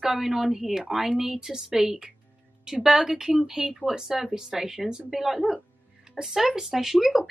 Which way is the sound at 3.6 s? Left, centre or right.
Right.